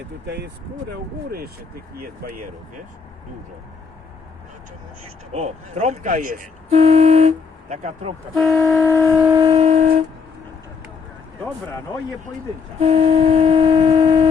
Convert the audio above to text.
Tutaj jest kurę u góry jeszcze tych jest bajerów, wiesz? Dużo. O, trąbka jest. Taka trąbka. Dobra, no i je pojedyncza.